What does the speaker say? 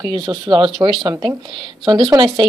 Could use those $2 towards something. So in this one I say